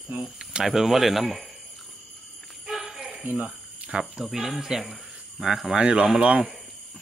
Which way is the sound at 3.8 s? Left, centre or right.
Right.